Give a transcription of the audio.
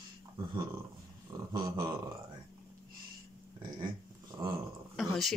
Aha.